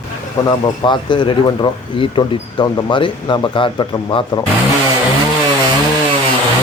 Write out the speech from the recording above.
இப்போ நாம் பார்த்து ரெடி பண்ணுறோம். E20 தகுந்த மாதிரி நாம் கார்பரேட்டரை மாற்றுறோம்.